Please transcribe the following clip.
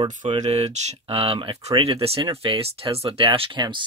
Footage. I've created this interface, Tesla Dashcam.